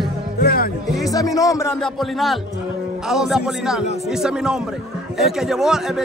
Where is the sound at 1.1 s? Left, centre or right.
Centre.